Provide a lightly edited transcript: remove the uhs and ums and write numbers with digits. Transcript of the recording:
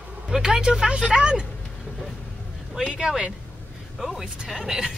We're going too fast, Dan! Where are you going? Oh, it's turning.